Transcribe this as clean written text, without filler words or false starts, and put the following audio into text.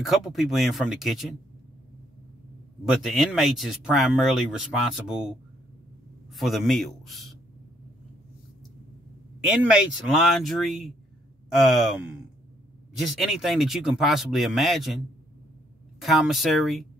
A couple people in from the kitchen, but the inmates is primarily responsible for the meals. Inmates, laundry, just anything that you can possibly imagine. Commissary.